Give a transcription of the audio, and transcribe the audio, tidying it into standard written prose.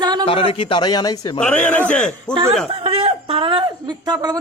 তারা কি তারাই আনাইছে? মানে তারাই আনাইছে ফোন কইরা। তারা মিথ্যা।